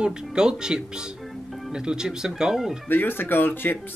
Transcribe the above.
Gold chips. Little chips of gold. They use the gold chips.